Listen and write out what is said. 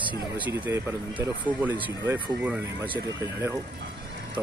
Siloé City TV para el entero, fútbol en Siloé, fútbol en el embalse Río Cañaverejo.